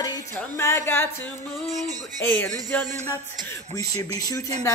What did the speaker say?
Turn back to move. Hey, and nuts. We should be shooting.